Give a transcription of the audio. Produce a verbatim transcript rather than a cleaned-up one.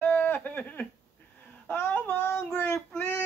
I'm hungry, please.